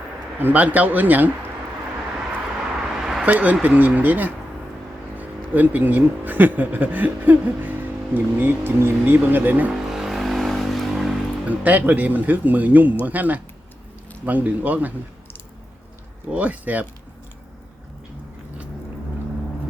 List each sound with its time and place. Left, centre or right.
0.3 s speech: right
3.0 s a sound: centre
3.2 s speech: right
9.7 s vehicle: centre
11.4 s speech: centre
16.3 s speech: centre